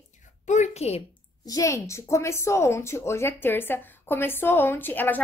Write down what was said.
Por quê? Gente, começou ontem, hoje é terça, começou ontem, ela já